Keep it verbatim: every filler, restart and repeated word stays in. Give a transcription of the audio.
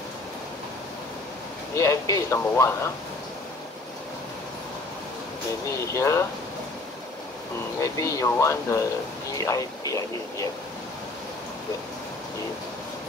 D I P is number one. Huh? Maybe here, mm, maybe you want the D I P, I this D I P. D.